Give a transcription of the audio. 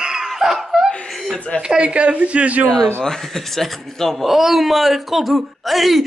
Het is echt... Kijk eventjes, jongens. Ja, man. Het is echt grappig. Oh mijn god, hoe... Hey,